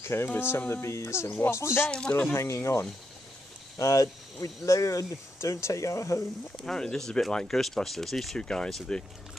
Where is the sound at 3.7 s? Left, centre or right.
Left.